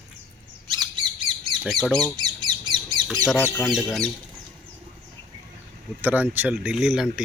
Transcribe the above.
ఎక్కడో ఉత్తరాఖండ్ కానీ ఉత్తరాంచల్, ఢిల్లీ లాంటి.